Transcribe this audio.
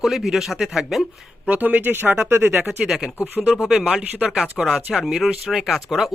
সকলেই ভিডিওর সাথে থাকবেন। প্রথমে যে শার্ট আপনাদের দেখাচ্ছি, দেখেন খুব সুন্দরভাবে মাল্টি সুতার কাজ করা আছে আর মিরর স্টোনের কাজ করা।